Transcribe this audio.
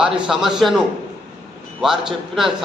వారి సమస్యను వారు చెప్పిన.